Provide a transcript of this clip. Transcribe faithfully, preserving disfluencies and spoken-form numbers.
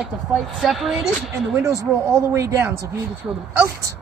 To fight separated, and the windows roll all the way down, so if you need to throw them out,